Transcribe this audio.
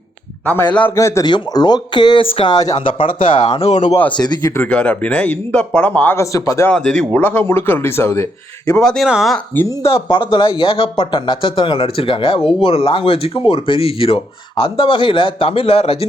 நம்ம எல்லாருக்குமே தெரியும், லோகேஷ் கனகராஜ் அந்த படத்தை அணு அணுவாக செதுக்கிட்டு இருக்காரு அப்படின்னு. இந்த படம் ஆகஸ்ட் 16ஆம் தேதி உலகம் முழுக்க ரிலீஸ் ஆகுது. இப்போ பார்த்தீங்கன்னா இந்த படத்தில் ஏகப்பட்ட நட்சத்திரங்கள் நடிச்சிருக்காங்க. ஒவ்வொரு லாங்குவேஜுக்கும் ஒரு பெரிய ஹீரோ. அந்த வகையில் தமிழில் ரஜினி.